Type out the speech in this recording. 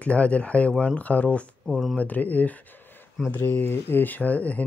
مثل هذا الحيوان خروف ومدري إيش مدري إيش.